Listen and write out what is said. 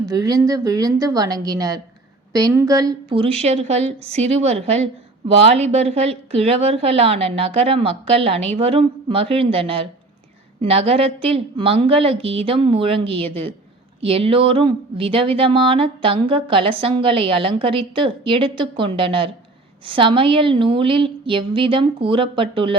விழுந்து விழுந்து வணங்கினர். பெண்கள், புருஷர்கள், சிறுவர்கள், வாலிபர்கள், கிழவர்களான நகர மக்கள் அனைவரும் மகிழ்ந்தனர். நகரத்தில் மங்கள கீதம் முழங்கியது. எல்லோரும் விதவிதமான தங்கக் கலசங்களை அலங்கரித்து எடுத்துக் கொண்டனர். சமையல் நூலில் எவ்விதம் கூறப்பட்டுள்ளதோ.